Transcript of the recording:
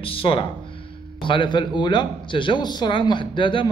السرعة. المخالفة الأولى تجاوز السرعة المحددة.